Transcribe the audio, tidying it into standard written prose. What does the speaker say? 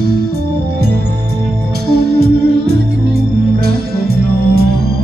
คนระทมระทมหนอ